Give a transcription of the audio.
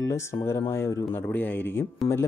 ശ്രമകരമായ ഒരു നടപടിയായിരിക്കും. മെല്ലെ.